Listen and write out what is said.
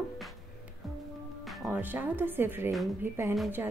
और चाहो तो सिर्फ रिंग भी पहने जा।